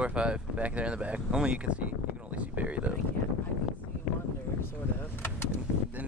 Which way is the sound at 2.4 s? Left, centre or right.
Right.